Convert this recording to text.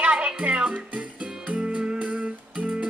Got hit too.